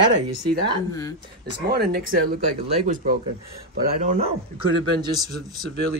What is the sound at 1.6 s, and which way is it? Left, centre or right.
Speech, right.